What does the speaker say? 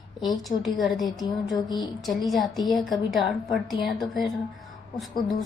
एक चोटी कर देती हूँ जो कि चली जाती है, कभी डांट पड़ती है तो फिर उसको।